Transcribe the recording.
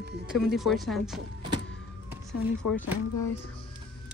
74 cents. 74 cents, guys.